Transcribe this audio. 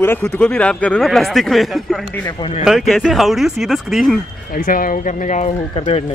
पूरा खुद को भी रैप कर रहे ना प्लास्टिक में। क्वारंटीन है फोन में। अरे कैसे, how do you see the screen? ऐसा वो करने का, वो करते बैठने।